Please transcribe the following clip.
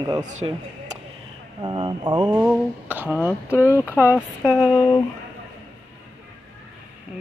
Goes to. Oh, come through Costco.